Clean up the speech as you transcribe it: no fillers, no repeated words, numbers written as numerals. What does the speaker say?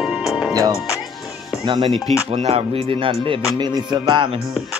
Yo, not many people not really not living, mainly surviving. Huh?